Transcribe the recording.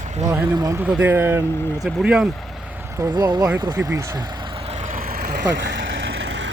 Влаги нема. Ну, тут, де це бур'ян, то влаги трохи більше. А так.